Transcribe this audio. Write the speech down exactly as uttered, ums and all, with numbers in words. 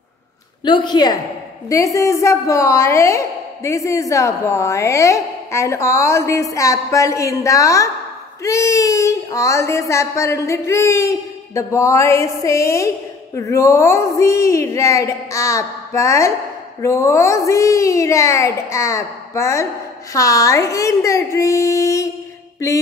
Look here. This is a boy. This is a boy. And all this apple in the tree. All this apple in the tree. The boy is saying, rosy red apple, rosy red apple, high in the tree. Please.